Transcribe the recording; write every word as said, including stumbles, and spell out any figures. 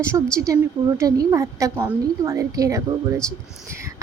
সবজিটা আমি পুরোটা নিই, ভাতটা কম নিই, তোমাদেরকে এর আগেও বলেছি।